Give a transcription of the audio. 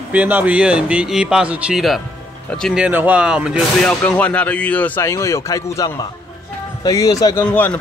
BMW E187的，那今天的话，我们就是要更换它的预热塞，因为有开故障码。那预热塞更换。